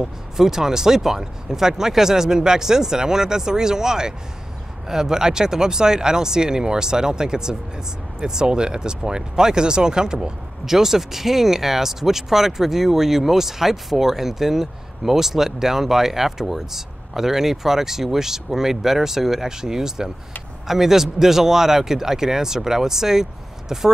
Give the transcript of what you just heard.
futon to sleep on. In fact, my cousin has been back since then. I wonder if that's the reason why. But I checked the website, I don't see it anymore, so I don't think it's sold it at this point. Probably because it's so uncomfortable. Joseph King asks, which product review were you most hyped for and then most let down by afterwards? Are there any products you wish were made better so you would actually use them? I mean, there's a lot I could answer, but I would say the first